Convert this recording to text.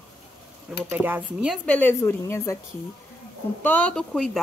Eu vou pegar as minhas belezurinhas aqui, com todo cuidado.